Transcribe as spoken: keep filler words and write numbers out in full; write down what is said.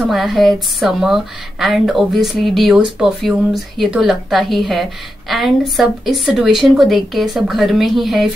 आया है, it's summer and obviously deos perfumes ये तो लगता ही है। एंड सब इस सिचुएशन को देख के सब घर में ही है।